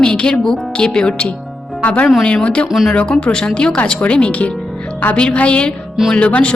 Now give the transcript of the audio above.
মেঘের বুক কেঁপে ওঠে। আবার মনের মধ্যে অন্যরকম প্রশান্তিও কাজ করে মেঘের। আবির ভাইয়ের মূল্যবান।